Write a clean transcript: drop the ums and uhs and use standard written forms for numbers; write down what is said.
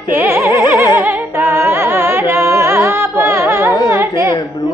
ತಾರಾ.